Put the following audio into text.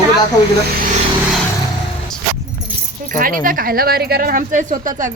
दाखव इकडं. खाडीचा खायला भारी, कारण आमचा स्वतःचा.